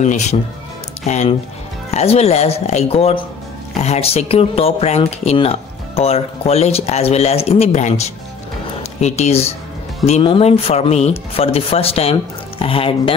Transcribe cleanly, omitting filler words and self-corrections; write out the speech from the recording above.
Examination, and as well as I had secured top rank in our college as well as in the branch. It is the moment for me for the first time I had done.